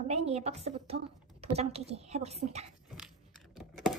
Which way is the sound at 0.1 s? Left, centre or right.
Centre.